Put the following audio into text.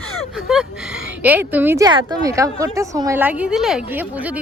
এই তুমি যে এত মেকআপ করতে সময় লাগিয়ে দিলে, গিয়ে পুজো।